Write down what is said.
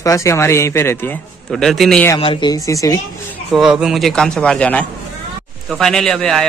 पास ही हमारे यहीं पे रहती है, तो डरती नहीं है हमारे किसी से भी। तो अभी मुझे काम से बाहर जाना है। तो फाइनली अभी आया।